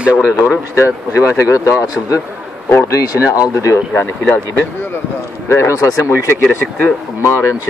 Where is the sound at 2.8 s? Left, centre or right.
Left.